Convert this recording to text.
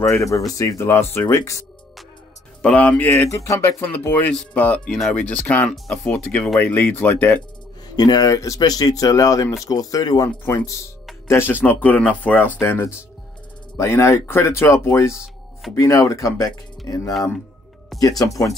Row that we've received the last 3 weeks. But yeah, good comeback from the boys, but you know, we just can't afford to give away leads like that. You know, especially to allow them to score 31 points. That's just not good enough for our standards. But you know, credit to our boys for being able to come back and get some points.